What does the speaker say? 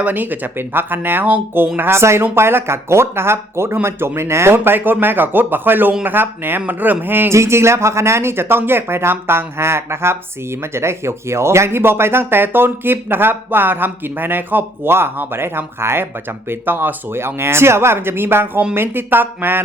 วันนี้ก็จะเป๋นผักคะน้าฮ่องกงนะครับ ใส่ลงไปแล้วก็กดนะครับ กดหื้อมันจ๋มในน้ำ กดไปกดมาก็กดบ่ค่อยลงนะครับ น้ำมันเริ่มแห้ง จริงๆ แล้วผักคะน้านี่จะต้องแยกไปทำต่างหากนะครับ สีมันจะได้เขียวๆ อย่างตี้บอกไปตั้งแต่ต้นคลิปนะครับ ว่าเฮาทำกิ๋นภายในครอบครัว เฮาบ่ได้ทำขาย บ่จ๋ำเป๋นต้องเอาสวยเอางาม เชื่อว่ามันจะมีบางคอมเมนต์ตี้ตั๊กมา